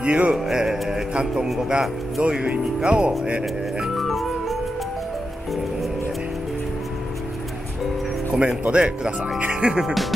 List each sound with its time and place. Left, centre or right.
0.0 s speech: right
0.4 s music: centre
1.6 s speech: centre
3.9 s music: centre
8.3 s speech: right
9.5 s music: centre